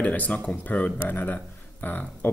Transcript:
It's not compelled by another.